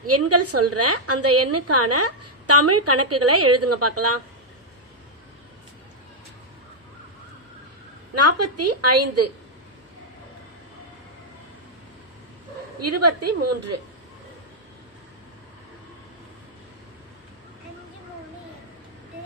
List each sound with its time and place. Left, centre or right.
0.0 s a woman's voice: right
8.1 s a woman's voice: right
12.8 s a woman's voice: right